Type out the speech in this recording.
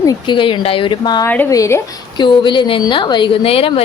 നിൽക്കുകയുണ്ടായി. ഒരുപാട് പേര് ക്യൂവിൽ നിന്ന് വൈകുന്നേരം.